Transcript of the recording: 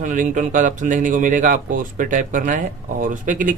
Ringtone का option देखने को मिलेगा, आपको उस पर टाइप करना है और उस पर क्लिक।